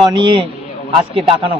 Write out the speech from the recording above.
নিয়ে আজকে ডাকানো।